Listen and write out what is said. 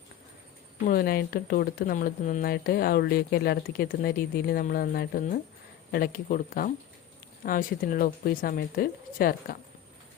മുഴുവനായിട്ട് ഇട്ട് കൊടുത്ത് നമ്മളിത് നന്നായിട്ട് ആ ഉള്ളിയൊക്കെ എല്ലായിടത്തേക്കും എത്തുന്ന രീതിയിൽ നമ്മൾ നന്നായിട്ടൊന്ന് ഇളക്കി കൊടുക്കാം. ആവശ്യത്തിനുള്ള ഉപ്പ് ഈ സമയത്ത് ചേർക്കാം.